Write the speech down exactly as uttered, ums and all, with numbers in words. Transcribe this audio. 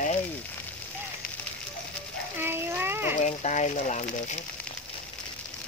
Ê, Hay quá. Nó quen tay nó làm được hết.